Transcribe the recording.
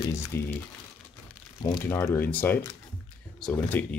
Is the mounting hardware inside. So we're going to take